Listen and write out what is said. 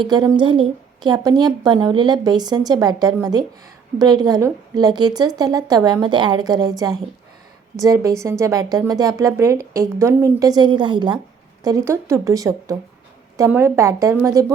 गरम झाले की आपण या बनवलेल्या बेसनच्या बॅटरमध्ये ब्रेड घालून लगेचच त्याला तव्यामध्ये ॲड करायचे आहे. जर बेसनच्या बॅटरमध्ये आपला ब्रेड 1-2 मिनटं जरी राहिला तरी तो तुटू शकतो, त्यामुळे बॅटरमध्ये.